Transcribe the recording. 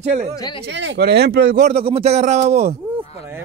Chele. Por ejemplo, el gordo, ¿cómo te agarraba vos?